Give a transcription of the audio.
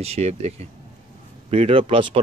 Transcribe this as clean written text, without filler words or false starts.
Shape देखें, breeder plus पर।